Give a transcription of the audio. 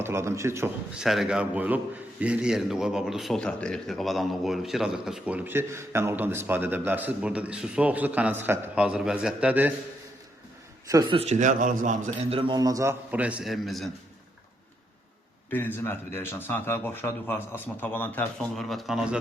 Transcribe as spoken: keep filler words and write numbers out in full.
Xatırladım ki, çox səliqəli qoyulub, yerli yerində qoyulub. Burada sol tərəfdə elektrik avadanlığı qoyulub ki, rozetkası qoyulub ki, yəni oradan da istifadə edə bilərsiniz. Burada da isti soyuq su kanalizasiya xətti hazır vəziyyətdədir. Sözsüz ki, real alıcılarımıza endirim olunacaq. Burası isə evimizin birinci mərtəbədə yerləşən sanitar qovşağı, yuxarısı asma tavandan təchiz olunub, hörmətli kanal.